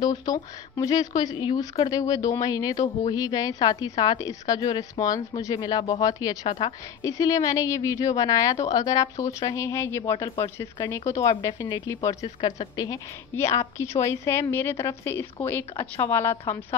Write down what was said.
दोस्तों, मुझे इसको यूज़ करते हुए 2 महीने तो हो ही गए, साथ ही साथ इसका जो रिस्पॉन्स मुझे मिला बहुत ही अच्छा था, इसीलिए मैंने ये वीडियो बनाया। तो अगर आप सोच रहे हैं ये बॉटल परचेज़ करने को तो आप डेफिनेटली परचेज़ कर सकते हैं, ये आपकी चॉइस है। मेरे तरफ से इसको एक अच्छा वाला थम्स।